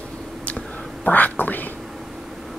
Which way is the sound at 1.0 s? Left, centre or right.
Left.